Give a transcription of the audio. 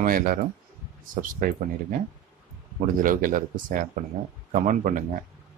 எல்லோரும் சப்ஸ்கிரைப் பண்ணிடுங்க. முடிஞ்ச அளவுக்கு எல்லாருக்கும் ஷேர் பண்ணுங்கள், கமெண்ட் பண்ணுங்கள்.